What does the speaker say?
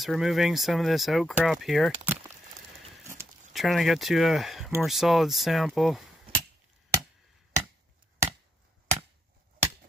Removing some of this outcrop here, trying to get to a more solid sample.